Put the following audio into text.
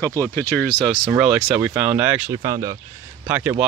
Couple of pictures of some relics that we found. I actually found a pocket watch.